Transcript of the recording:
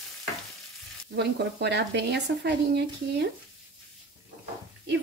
Vou incorporar bem essa farinha aqui. E